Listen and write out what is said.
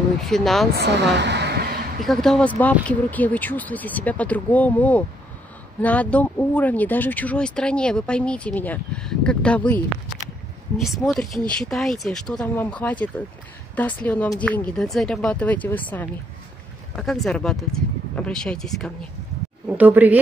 Финансово. И когда у вас бабки в руке, вы чувствуете себя по-другому. На одном уровне, даже в чужой стране, вы поймите меня, когда вы не смотрите, не считаете, что там вам хватит, даст ли он вам деньги, да зарабатываете вы сами. А как зарабатывать? Обращайтесь ко мне. Добрый вечер.